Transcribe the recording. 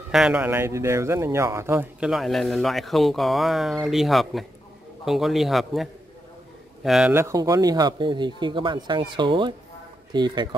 Hai loại này thì đều rất là nhỏ thôi. Cái loại này là loại không có ly hợp này, không có ly hợp nhé. Nó không có ly hợp ấy, thì khi các bạn sang số ấy, thì phải có.